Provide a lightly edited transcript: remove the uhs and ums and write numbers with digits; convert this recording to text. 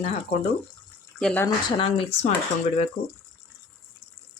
ಹಾಕ್ಕೊಂಡು ಎಲ್ಲನೂ ಚೆನ್ನಾಗಿ ಮಿಕ್ಸ್ ಮಾಡ್ಕೊಂಡು ಬಿಡಬೇಕು.